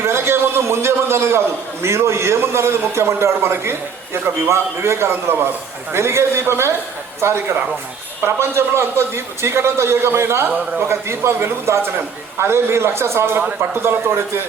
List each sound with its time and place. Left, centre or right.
0.0 s a man's voice: right